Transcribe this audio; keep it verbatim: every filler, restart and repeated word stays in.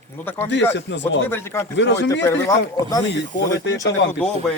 Ну так вам яка- десять назвав. От виберіть, яка вам підходить Ви розумієте, тепер. Вам яка- одна не підходить, Ні, давайте, яка інша не вам.